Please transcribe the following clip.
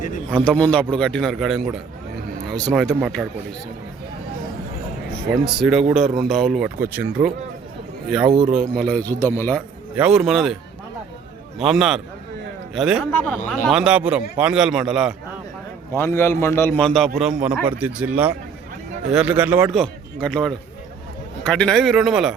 అంతకుముందు అప్పుడు కట్టినారు గడెం కూడా. అవసరం అయితే మాట్లాడుకోండి. ఫండ్స్ ఈడ కూడా రెండు ఆవులు పట్టుకొచ్చిండ్రు. యా ఊరు మళ్ళీ చూద్దాం. మళ్ళా యా ఊరు మనది? మామ్నార్. అదే మాందాపురం, పాన్గాల్ మండలా? పాన్గాల్ మండల్, మాందాపురం, వనపర్తి జిల్లా. ఎట్లా గట్ల పట్టుకో, గట్ల పట్టు. కట్టినాయి ఇవి రెండు మళ్ళా.